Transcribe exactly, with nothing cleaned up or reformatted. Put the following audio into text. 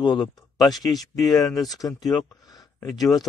Olup başka hiçbir yerinde sıkıntı yok. E, Cıvata.